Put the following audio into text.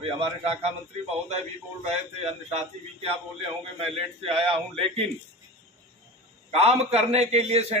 हमारे शाखा मंत्री महोदय भी बोल रहे थे, अन्य साथी भी क्या बोले होंगे, मैं लेट से आया हूं, लेकिन काम करने के लिए।